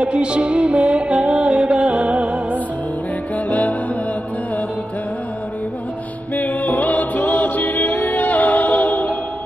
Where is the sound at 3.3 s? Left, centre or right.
Left.